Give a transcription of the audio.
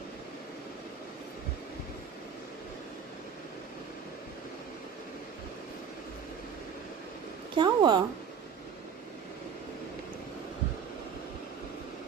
क्या हुआ?